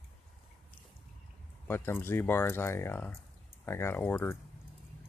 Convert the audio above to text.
But them Z-bars I got ordered.